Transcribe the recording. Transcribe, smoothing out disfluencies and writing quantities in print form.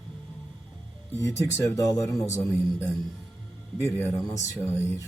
Yitik sevdaların ozanıyım ben. Bir yaramaz şair.